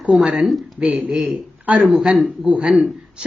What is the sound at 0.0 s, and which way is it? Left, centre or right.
Speech, centre.